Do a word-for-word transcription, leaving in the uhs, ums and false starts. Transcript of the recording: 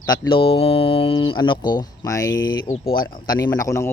Tatlong ano ko, may upo, taniman ako ng.